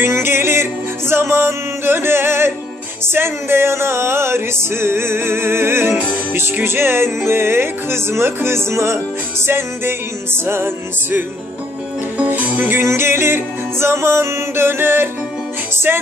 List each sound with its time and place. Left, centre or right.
0.0 s music: right
12.3 s music: right